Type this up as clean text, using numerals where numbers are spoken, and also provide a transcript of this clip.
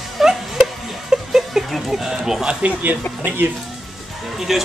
I think you've. You do.